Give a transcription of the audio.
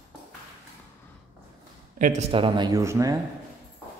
Эта сторона южная.